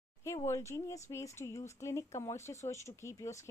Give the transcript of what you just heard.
Hey world, genius ways to use Clinique ka Moisture Surge to keep your skin.